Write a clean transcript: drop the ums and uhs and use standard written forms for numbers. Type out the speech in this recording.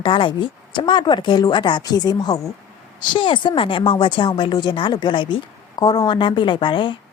တားလိုက်ပြီးကျမအတွက်တကယ်လိုအပ်တာဖြေဆေးမဟုတ်ဘူး။ရှင့်ရဲ့စစ်မှန်တဲ့အမှောင်ဘက်ခြမ်းကိုပဲလိုချင်တာလို့ပြောလိုက်ပြီးဂေါ်ဒွန်အနမ်းပေးလိုက်ပါတယ်။